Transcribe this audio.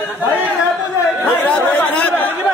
भाई।